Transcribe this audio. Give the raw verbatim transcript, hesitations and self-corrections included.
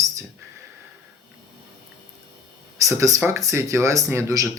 Сатисфакції тілесні дуже.